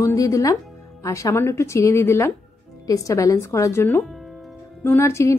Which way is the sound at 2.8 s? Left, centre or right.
Left.